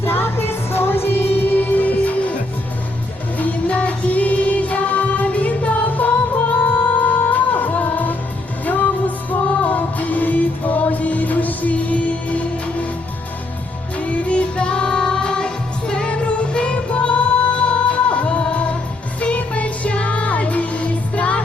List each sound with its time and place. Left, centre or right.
0.0 s music: left
3.3 s music: left
13.9 s music: left